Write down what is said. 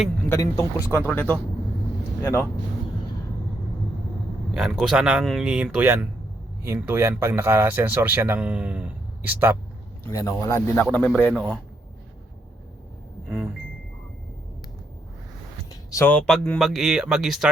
Ang galing tong cruise control nito. Yan oh. Yan, kung saan ang hihinto yan. Hinto yan pag naka-sensor siya ng stop. Yan oh, wala, hindi na ako namimreno oh. So pag mag-start.